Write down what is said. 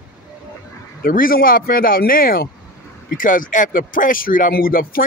The reason why I found out now, because after Pratt Street, I moved up Frank.